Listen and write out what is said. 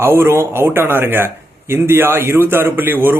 அவரும் out ஆனாருங்க. India 26.1.